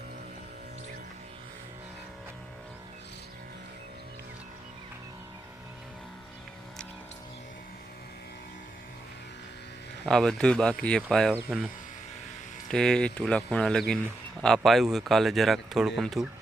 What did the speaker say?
આ બધું બાકી છે પાયા વગરનું, તે ટુલા ખૂણા લગીનનું. આ પાયું હોય કાલે જરાક થોડુંક અમથું.